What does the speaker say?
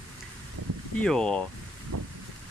Ja.